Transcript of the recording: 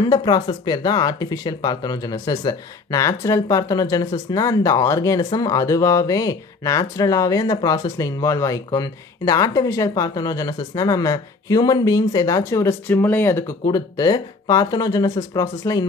அந்த ப்ராசஸ் பேர் தான் ஆர்டிஃபிஷியல் பார்த்தனோஜெனசிஸ். நேச்சுரல் பார்த்தனோஜெனசிஸ்னால் அந்த ஆர்கானிசம் அதுவாகவே நேச்சுரலாகவே அந்த ப்ராசஸில் இன்வால்வ் ஆகிக்கும். இந்த ஆர்டிஃபிஷியல் பார்த்தனோஜெனசிஸ்னால் நம்ம ஹியூமன் பீயிங்ஸ் ஏதாச்சும் ஒரு ஸ்டிமுலை அதுக்கு கொடுத்து பார்த்தனோஜெனசிஸ் ப்ராசஸில்.